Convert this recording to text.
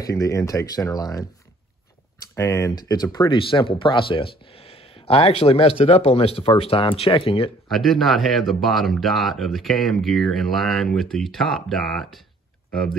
The intake centerline, and it's a pretty simple process. I actually messed it up on this the first time checking it. I did not have the bottom dot of the cam gear in line with the top dot of